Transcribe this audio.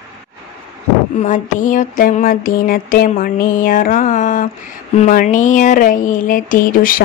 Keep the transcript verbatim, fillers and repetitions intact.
മദിയൊത്ത മദീനത്തെ മണിയറ, മണിയറയിലെ തിരുശ.